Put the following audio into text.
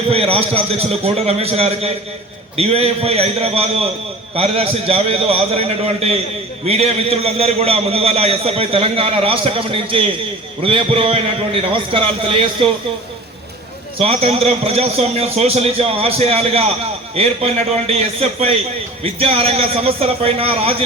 రాష్ట్ర అధ్యక్షులు కోట రమేష్ గారికి, డివైఎఫ్ఐ హైదరాబాదు కార్యదర్శి జావేదు, హాజరైనటువంటి మీడియా మిత్రులందరూ కూడా ముందుగా ఎస్ఎఫ్ఐ తెలంగాణ రాష్ట్ర కమిటీ నుంచి హృదయపూర్వకమైనటువంటి నమస్కారాలు తెలియజేస్తూ, స్వాతంత్రం, ప్రజాస్వామ్యం, సోషలిజం ఆశయాలుగా ఏర్పడినటువంటి ఎస్ఎఫ్ఐ విద్యారంగ సంస్థలపైన రాజీ.